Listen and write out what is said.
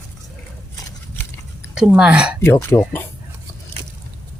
ขึ้นมา ยกยก